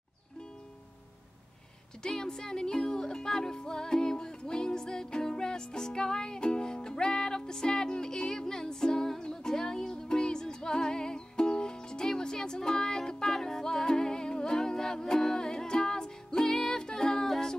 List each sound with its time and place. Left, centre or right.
2.0 s music: centre